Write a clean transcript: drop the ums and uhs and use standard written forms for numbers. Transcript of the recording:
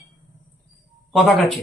পতাকা।